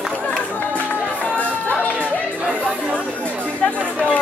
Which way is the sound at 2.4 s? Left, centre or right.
Right.